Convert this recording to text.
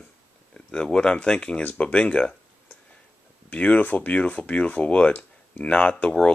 The wood I'm thinking is Bubinga. Beautiful, beautiful, beautiful wood. Not the world's